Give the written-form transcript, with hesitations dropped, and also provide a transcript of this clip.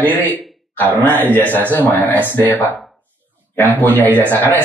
Diri karena ijazah saya main SD, Pak. Yang punya ijazah karena.